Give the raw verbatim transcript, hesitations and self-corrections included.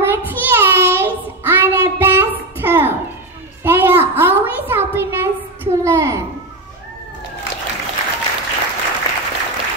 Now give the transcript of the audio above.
T As are the best too. They are always helping us to learn.